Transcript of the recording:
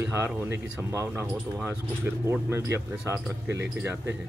हार होने की संभावना हो तो वहाँ इसको किरकोट में भी अपने साथ रख के लेके जाते हैं।